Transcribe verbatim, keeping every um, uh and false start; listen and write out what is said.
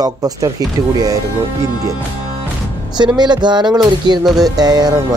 Block buster hit കൂടിയായിരുന്നു Indian. സിനിമയിലെ ഗാനങ്ങൾ ഒരുക്കിയിരുന്നത് എ ആർ റഹ്മാൻ.